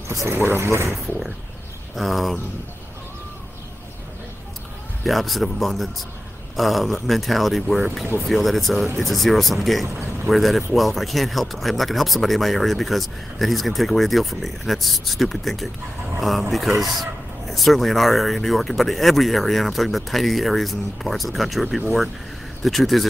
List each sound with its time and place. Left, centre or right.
0.1 s speech: right
2.0 s speech: centre
5.0 s speech: centre